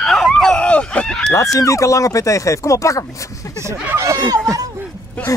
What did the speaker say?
Laat zien wie ik een lange PT geef. Kom op, pak hem.